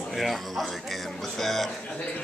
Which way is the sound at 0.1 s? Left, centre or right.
Centre.